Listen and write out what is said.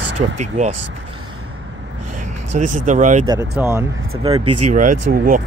To a fig wasp. So this is the road that it's on. It's a very busy road, so we'll walk